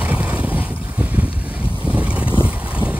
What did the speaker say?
(no speech)